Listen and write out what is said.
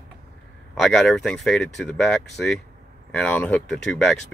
I got everything faded to the back, see? And I unhooked the two back.